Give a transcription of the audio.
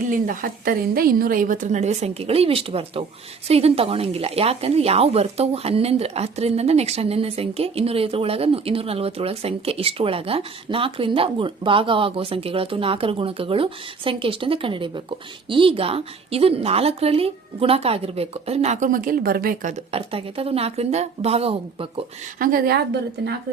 ಇಲ್ಲಿಂದ 10ರಿಂದ 250ರ ನಡುವೆ ಸಂಖ್ಯೆಗಳು ಇವಿಷ್ಟು ಬರ್ತವು. ಸೊ ಇದನ್ನ ತಗೊಳಂಗಿಲ್ಲ. ಯಾಕಂದ್ರೆ ಯಾವ ಬರ್ತವು 11, 10ರಿಂದ ಅಂದ್ರೆ ನೆಕ್ಸ್ಟ್ 11ನೇ ಸಂಖ್ಯೆ, 250ರೊಳಗೆ 240ರೊಳಗೆ ಸಂಖ್ಯೆ ಇಷ್ಟರೊಳಗೆ 4ರಿಂದ ಭಾಗವಾಗುವ ಸಂಖ್ಯೆಗಳು ಅಥವಾ 4ರ ಗುಣಕಗಳು ಸಂಖ್ಯೆ ಎಷ್ಟು ಅಂತ ಕಂಡುಹಿಡಿಯಬೇಕು. ಈಗ ಇದು 4ರಲ್ಲಿ ಗುಣಕ ಆಗಿರ್ಬೇಕು, ಅಂದ್ರೆ 4ರ ಮಗ್ಗಿಯಲ್ಲಿ ಬರ್ಬೇಕದು, ಅರ್ಥ ಆಗೈತೆ? ಅದು 4ರಿಂದ ಭಾಗ ಹೋಗ್ಬೇಕು. ಹಂಗಾದ್ರೆ ಯಾವ್ದು ಬರುತ್ತೆ? 4.